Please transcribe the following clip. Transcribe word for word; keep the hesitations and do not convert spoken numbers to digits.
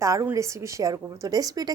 দারুণ recipe share করবো। তো রেসিপিটা